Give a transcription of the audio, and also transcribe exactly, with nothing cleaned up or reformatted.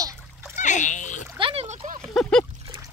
Hey! Lennon, look up.